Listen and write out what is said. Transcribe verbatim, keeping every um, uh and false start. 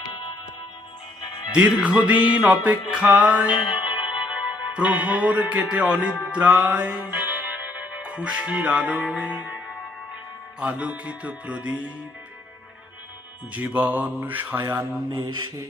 দীর্ঘদিন অপেক্ষায়, প্রহর কেটে অনিদ্রায়, খুশির আলোয় আলোকিত প্রদীপ জীবন সায়াহ্নে এসে।